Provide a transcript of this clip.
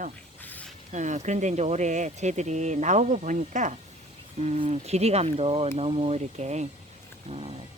그런데 이제 올해 쟤들이 나오고 보니까 길이감도 너무 이렇게.